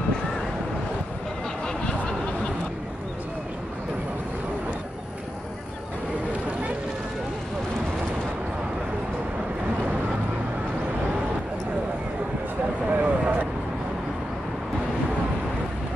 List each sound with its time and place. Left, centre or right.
12.9 s vehicle: right